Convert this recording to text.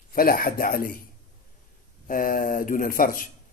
فلا حد عليه دون الفرج.